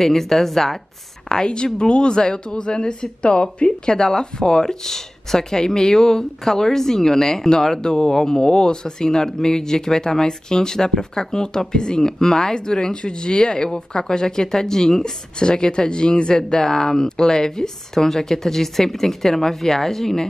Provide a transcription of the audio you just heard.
Tênis da Zatz. Aí de blusa eu tô usando esse top, que é da Laforte. Só que aí meio calorzinho, né? Na hora do almoço, assim, na hora do meio-dia que vai estar mais quente, dá pra ficar com o topzinho. Mas durante o dia eu vou ficar com a jaqueta jeans. Essa jaqueta jeans é da Levi's. Então jaqueta jeans sempre tem que ter numa viagem, né?